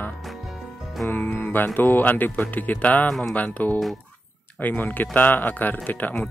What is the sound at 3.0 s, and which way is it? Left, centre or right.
Speech, centre.